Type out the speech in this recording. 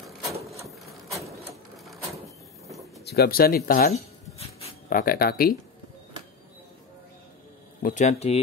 Juga bisa nih tahan pakai kaki, kemudian di.